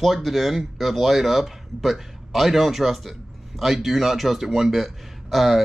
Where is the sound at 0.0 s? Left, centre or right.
Centre.